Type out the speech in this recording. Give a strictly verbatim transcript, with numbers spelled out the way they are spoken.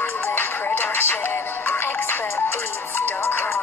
Production, expert beats dot com.